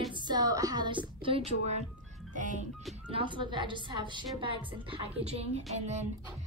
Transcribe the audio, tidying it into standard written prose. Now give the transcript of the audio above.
And so I have this 3-drawer thing, and on top of it I just have sheer bags and packaging, and then